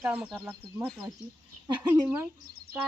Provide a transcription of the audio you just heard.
कामं करावं लागतात महत्वाची. आणि मग काय.